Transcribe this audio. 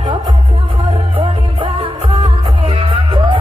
Obat jamur nggone Mbah Wange.